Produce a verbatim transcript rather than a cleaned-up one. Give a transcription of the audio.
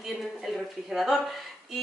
Tienen el refrigerador. Y